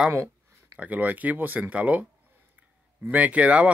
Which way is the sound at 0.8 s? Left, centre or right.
Right.